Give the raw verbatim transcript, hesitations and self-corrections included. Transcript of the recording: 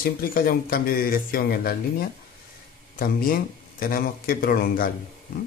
Siempre que haya un cambio de dirección en las líneas, también tenemos que prolongarlo. ¿Mm?